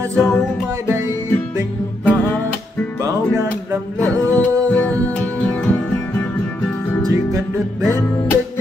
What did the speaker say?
Dẫu mai đây tình ta bao đàn lầm lỡ, chỉ cần được bên.